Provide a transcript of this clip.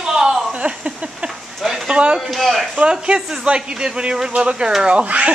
All. Thank you very much. Blow kisses like you did when you were a little girl.